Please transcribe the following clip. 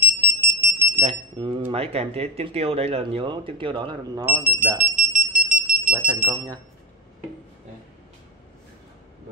Đây, máy kèm thế tiếng kêu, đây là nhớ tiếng kêu đó là nó đã quét thành công nha. Đây.